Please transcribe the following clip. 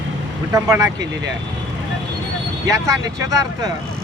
विटंबना केलेली आहे. याचा निषेधार्थ.